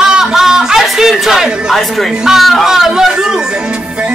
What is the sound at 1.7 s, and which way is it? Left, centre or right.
Speech, centre.